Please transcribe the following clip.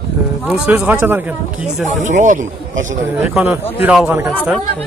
Бунун сөзү канчадан экен? Кийизден экен. Сурабадым канчадан. Экөөнү бир алган экенсиз да.